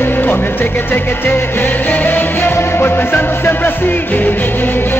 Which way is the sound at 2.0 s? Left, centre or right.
Left.